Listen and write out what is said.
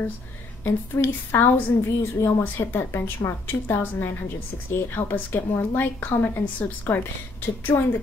And 3,000 views. We almost hit that benchmark, 2,968. Help us get more. Like, comment, and subscribe to join the